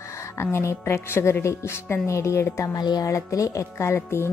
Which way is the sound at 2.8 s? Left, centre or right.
Left.